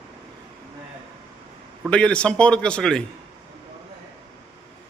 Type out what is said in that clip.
कुठे गेले? संपावर आहेत का सगळे?